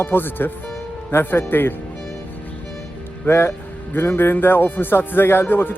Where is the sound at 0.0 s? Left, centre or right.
Left.